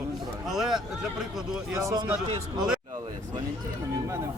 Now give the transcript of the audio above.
Але для прикладу, я вам Стосовно тиску скажу, але з Валентином і в мене.